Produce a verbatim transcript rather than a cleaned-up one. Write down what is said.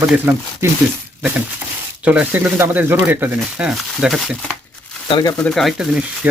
দিয়েছিলাম তিন পিস, দেখেন চলে আসছে। এগুলো কিন্তু আমাদের জরুরি একটা জিনিস, হ্যাঁ দেখাচ্ছি। তার আগে আপনাদেরকে আরেকটা জিনিস।